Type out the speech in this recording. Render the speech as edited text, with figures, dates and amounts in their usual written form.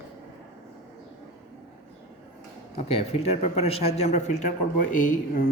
ওকে, filter পেপারের সাহায্যে আমরা ফিল্টার করব এই।